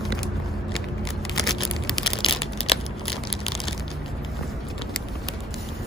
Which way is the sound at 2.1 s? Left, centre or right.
Centre.